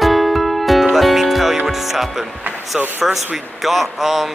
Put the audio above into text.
Let me tell you what just happened. So first we got on